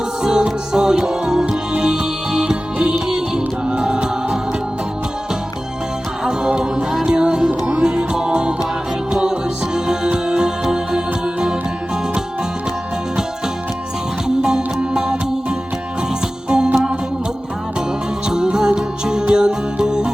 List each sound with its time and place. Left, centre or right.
0.2 s music: centre
6.2 s music: centre
14.3 s music: centre
18.3 s music: centre